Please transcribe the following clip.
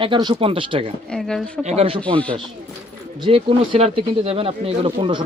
1150 টাকা। 1150। 1150। যে কোনো সেলারতে কিনতে যাবেন আপনি এগুলো 1500।